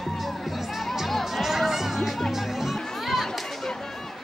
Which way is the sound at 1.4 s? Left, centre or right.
Centre.